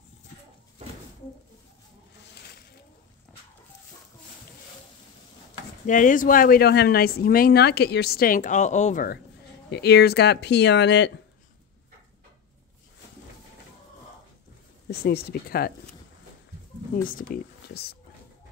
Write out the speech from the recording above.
That is why we don't have nice... You may not get your stink all over. Your ears got pee on it. This needs to be cut. It needs to be just...